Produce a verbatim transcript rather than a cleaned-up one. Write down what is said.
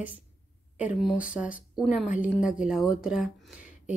Hermosas, una más linda que la otra.